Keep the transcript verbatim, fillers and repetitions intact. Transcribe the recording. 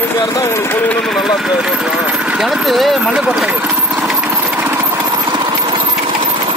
பூமியாக இருந்தால் உங்களுக்கு கொழு கொழுன்னு நல்லா இருக்கும். கிணத்து மண்ணு கொட்டாது.